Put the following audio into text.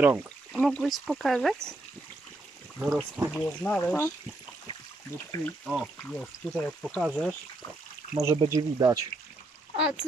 Rąk. Mógłbyś pokazać? Zaraz spróbuję znaleźć. Bo tutaj, o, jest, tutaj jak pokażesz, może będzie widać. A co?